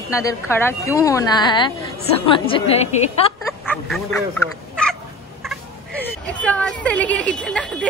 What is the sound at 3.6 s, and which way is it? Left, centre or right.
Speech, centre.